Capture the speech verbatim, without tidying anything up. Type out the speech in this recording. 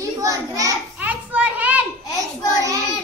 G for grapes. H for hen. H for hen.